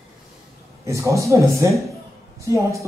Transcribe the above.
Is gossiping a sin? She asked.